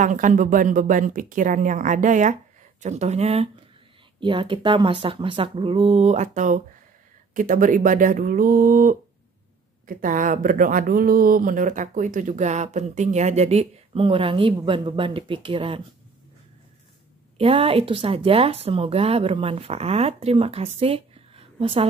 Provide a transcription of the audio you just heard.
Menghilangkan beban-beban pikiran yang ada ya. Contohnya ya kita masak-masak dulu atau kita beribadah dulu, kita berdoa dulu. Menurut aku itu juga penting ya. Jadi mengurangi beban-beban di pikiran. Ya, itu saja. Semoga bermanfaat. Terima kasih. Wassalamualaikum.